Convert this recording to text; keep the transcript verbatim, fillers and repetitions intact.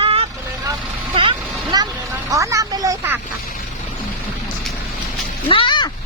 บ คะนำอ๋อนำไปเลยค่ะค่ะ มา